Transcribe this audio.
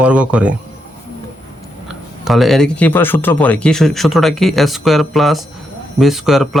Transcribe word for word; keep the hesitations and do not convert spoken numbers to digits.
বর্গ করে। তাহলে এদিকে কি পরে? সূত্র পরে। কি সূ- সূত্রটা কি? A square plus B square plus.